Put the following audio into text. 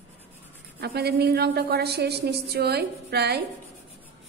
আপনাদের নীল রংটা করা শেষ নিশ্চয় প্রায়।